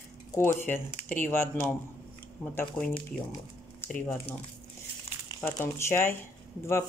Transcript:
Кофе 3 в одном. Мы такой не пьем. 3 в одном. Потом чай. Два.